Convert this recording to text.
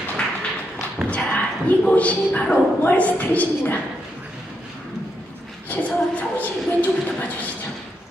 자, 이곳이 바로 월스트리트입니다. 시선 성우 씨 왼쪽부터 봐주시죠.